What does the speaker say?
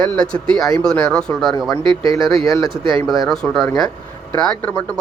7,50,000 ரூபா சொல்கிறாருங்க. வண்டி டெய்லரு 7,50,000 ரூபா சொல்கிறாருங்க. டிராக்டர் மட்டும்.